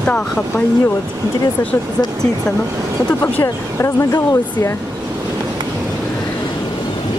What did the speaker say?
Птаха поет. Интересно, что это за птица. Ну тут вообще разноголосие.